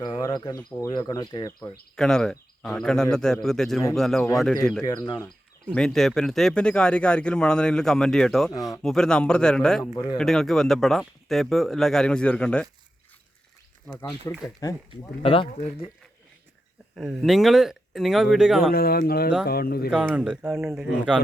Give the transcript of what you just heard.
കേറൊക്കെ ഒന്ന് പോയി വെക്കണ തേപ്പ്. കിണർ, ആ കിണറിന്റെ തേപ്പ് തേച്ചിട്ട് മുമ്പ് നല്ല അവാർഡ് കിട്ടിയിട്ടുണ്ട്. തേപ്പേരനാണ്. മെയിൻ തേപ്പിന്റെ കാര്യമൊക്കെ ആർക്കെങ്കിലും വേണമെന്നുണ്ടെങ്കിൽ കമൻറ്റ് ചെയ്യട്ടോ. മൂപ്പര് നമ്പർ തരണ്ടേ, എന്നിട്ട് നിങ്ങൾക്ക് ബന്ധപ്പെടാം. തേപ്പ് എല്ലാ കാര്യങ്ങളും ചെയ്ത് കൊടുക്കണ്ടേ. അതാ നിങ്ങൾ വീഡിയോ കാണാം. നിങ്ങളെ കാണുന്നത്. കാണുന്നുണ്ട്. കാണുന്നുണ്ട്. കാണുന്നുണ്ട്.